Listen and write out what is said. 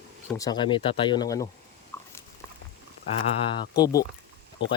Kung saan kami tatayo ng ano, kubo. O.